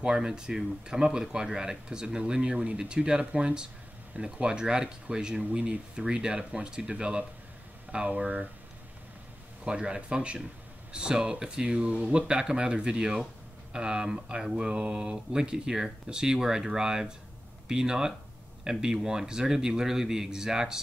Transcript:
Requirement to come up with a quadratic, because in the linear we needed 2 data points, in the quadratic equation we need 3 data points to develop our quadratic function. So if you look back on my other video, I will link it here. You'll see where I derived B0 and B1, because they're going to be literally the exact